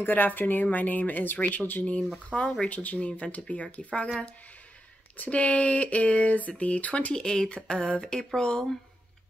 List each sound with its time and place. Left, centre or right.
0.0 s speech: left
2.2 s speech: left
2.7 s speech: left
5.1 s speech: left
7.2 s speech: centre